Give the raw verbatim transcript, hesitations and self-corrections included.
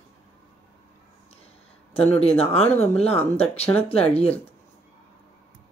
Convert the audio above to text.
தன்னுடைய இந்த ஆணவமெல்லாம் அந்த க்ஷணத்தில் அழியிறது.